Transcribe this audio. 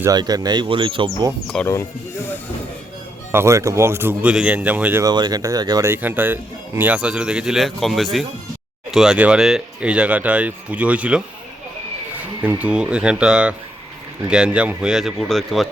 জায়গা নেই বলেই চব্য, কারণ এখন একটা বক্স ঢুকবে, দেখে গ্যাঞ্জাম হয়ে যাবে আবার এখানটায়। একেবারে এইখানটায় নিয়ে আসা ছিল, দেখেছিলে কম বেশি। তো একেবারে এই জায়গাটায় পুজো হয়েছিল, কিন্তু এখানটা গ্যাঞ্জাম হয়ে আছে পুরোটা দেখতে পাচ্ছি।